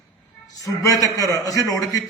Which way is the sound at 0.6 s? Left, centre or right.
Left.